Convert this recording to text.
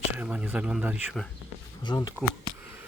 Jeszcze chyba nie zaglądaliśmy. W porządku.